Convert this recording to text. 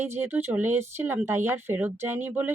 যেহেতু চলে এসেছিলাম তাই আর ফেরত যাইনি বলে।